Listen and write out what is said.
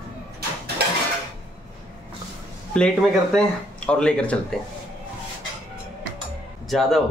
Plate में करते हैं और लेकर चलते हैं। ज़्यादा हो।